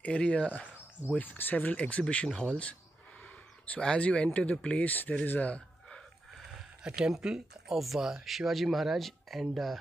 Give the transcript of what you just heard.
Area with several exhibition halls. So as you enter the place, there is a temple of Shivaji Maharaj and